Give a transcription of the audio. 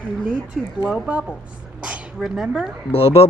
You need to blow bubbles. Remember? Blow bubbles.